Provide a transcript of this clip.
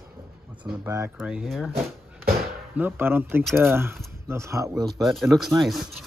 What's on the back right here? Nope, I don't think that's Hot Wheels, but it looks nice.